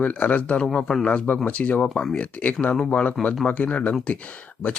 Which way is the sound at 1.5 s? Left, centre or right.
Left.